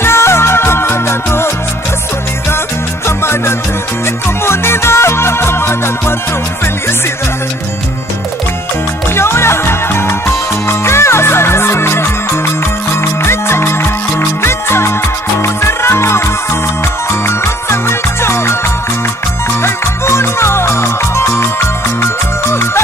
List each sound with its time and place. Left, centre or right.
0.0 s music: left
3.1 s music: left
9.1 s music: left
17.3 s music: left
19.6 s music: left